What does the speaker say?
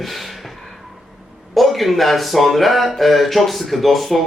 O günden sonra çok sıkı dost olduk.